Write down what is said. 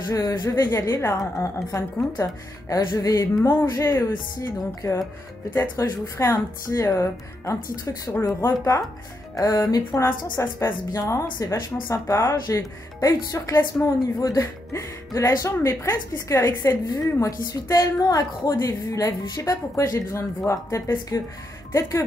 Je vais y aller là en fin de compte. Je vais manger aussi, donc peut-être je vous ferai un petit truc sur le repas. Mais pour l'instant ça se passe bien, c'est vachement sympa. J'ai pas eu de surclassement au niveau de la chambre, mais presque, puisque avec cette vue, moi qui suis tellement accro des vues, la vue, je sais pas pourquoi j'ai besoin de voir. Peut-être que.